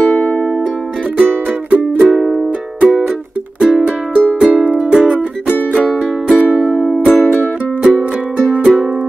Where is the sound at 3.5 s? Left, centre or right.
Centre.